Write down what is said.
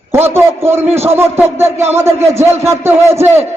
কত কর্মী সমর্থকদেরকে আমাদেরকে জেল খাটতে হয়েছে।